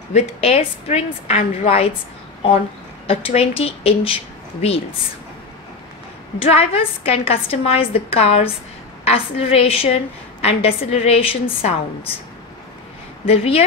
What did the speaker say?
with air springs and rides on a 20-inch wheels. Drivers can customize the car's acceleration and deceleration sounds. The rear